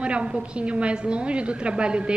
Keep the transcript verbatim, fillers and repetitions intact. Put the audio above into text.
Morar um pouquinho mais longe do trabalho dele.